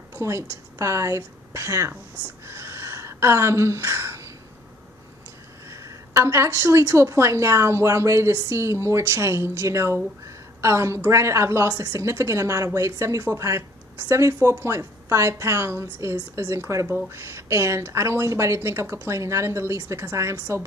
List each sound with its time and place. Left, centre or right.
0.1 s a woman's voice: right
2.4 s a sound: right
5.7 s a woman's voice: right